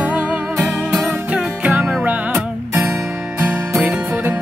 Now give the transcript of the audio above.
To come around, waiting for the